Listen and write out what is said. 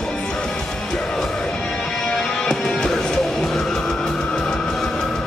(no speech)